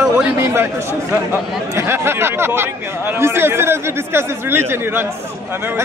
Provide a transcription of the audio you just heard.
What do you mean by Christian? You're recording? You see, as soon as we discuss his religion, he runs. I know.